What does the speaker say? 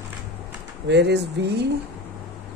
Where is B?